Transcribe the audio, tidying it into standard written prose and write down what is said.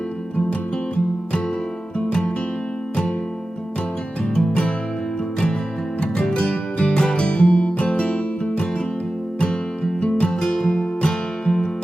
(no speech)